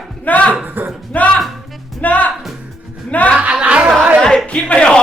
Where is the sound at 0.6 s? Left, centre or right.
Right.